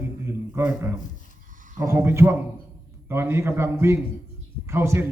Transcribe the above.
อื่นๆก็คงเป็นช่วงตอนนี้กำลังวิ่งเข้าเส้น